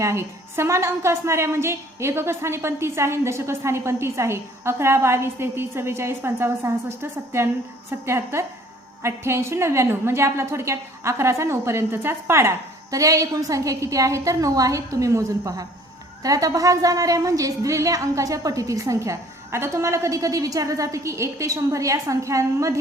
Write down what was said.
आहेत. समान अंक असणाऱ्या म्हणजे एकक स्थानी पण तीच आहे, दशक स्थानी पण तीच आहे. 11, 22, 33, 44, 55, 66, 77, 88, 99. म्हणजे आपला थोडक्यात 11चा 9पर्यंतचाच पाडा. तर या एकूण संख्या किती आहे? तर 9 आहेत. तुम्ही मोजून पहा. तर आता भाग जाणाऱ्या म्हणजेच दिलेल्या अंकाच्या पटीतील संख्या. आता तुम्हाला कधी कधी विचारलं जातं की 1 ते 100 या संख्यांमध्ये.